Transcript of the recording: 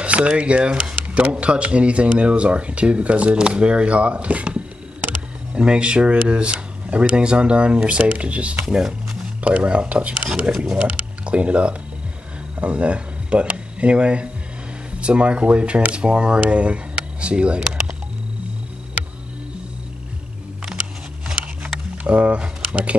So there you go. Don't touch anything that it was arcing to because it is very hot. And make sure it is everything's undone. You're safe to just, you know, play around, touch it, do whatever you want, clean it up. I don't know. But anyway, it's a microwave transformer, and see you later. My